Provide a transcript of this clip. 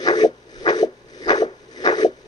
(no speech)